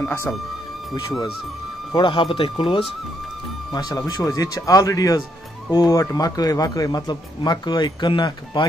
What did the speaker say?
اَصٕل۔ وٕچھِو حظ، تھوڑا ہاو بہٕ تۄہہِ کٕلوز۔ ماشاء اللہ، وٕچھِو حظ، ییٚتہِ چھِ آلریڈی حظ اوٹ، مکٲے وکٲے، مطلب مکٲے، کٕنک، باقی۔